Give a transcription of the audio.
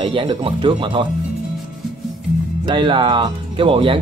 Dán được cái mặt trước mà thôi. Đây là cái bộ dán.